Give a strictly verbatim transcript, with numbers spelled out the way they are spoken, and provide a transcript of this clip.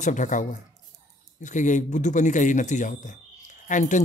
सब ढका हुआ है। इसके यही बुद्धूपनी का यही नतीजा होता है। एंटन।